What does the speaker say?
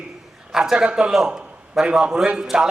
అర్చకత్వంలో మరి మా పురోహితులు చాలా.